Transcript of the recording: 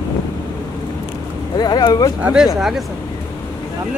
अरे अरे बस अबे आगे सर। सामने।